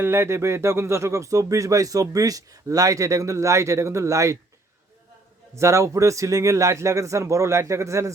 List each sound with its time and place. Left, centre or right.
0.0 s speech: right
5.5 s speech: right